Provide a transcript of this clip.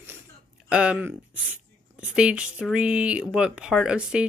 Stage 3, what part of stage